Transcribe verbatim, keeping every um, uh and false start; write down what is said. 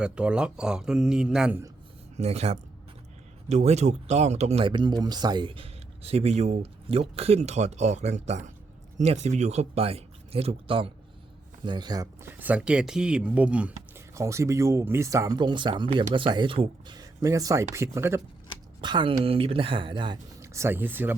ดตัวล็อกออกนู่นนี่นั่น นะครับ ดูให้ถูกต้องตรงไหนเป็นมุมใส่ CPU ยกขึ้นถอดออกต่างๆ เนียบ CPU เข้าไปให้ถูกต้อง นะครับ สังเกตที่มุมของ CPU มี สาม ตรงสามเหลี่ยมก็ใส่ให้ถูก ไม่งั้นใส่ผิดมันก็จะ พังมีปัญหาได้ ใส่ heatsink.